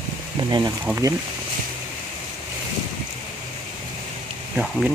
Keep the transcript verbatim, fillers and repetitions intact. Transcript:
Bên đây là không dính. Rồi không dính.